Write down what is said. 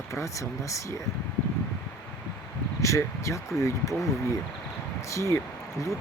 Праця в нас є. Чи дякують Богові ті люди,